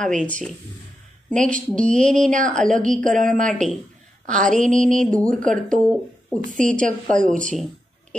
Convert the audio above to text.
આવે છે. નેક્સ્ટ, ડીએનએના અલગીકરણ માટે આરએનએને દૂર કરતો ઉત્સેચક કયો છે?